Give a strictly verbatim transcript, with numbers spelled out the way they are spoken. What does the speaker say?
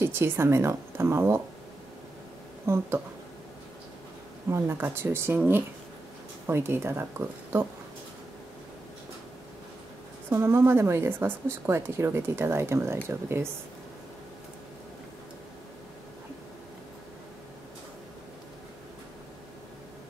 小さめの玉をポンと真ん中中心に置いていただくと、そのままでもいいですが、少しこうやって広げていただいても大丈夫です。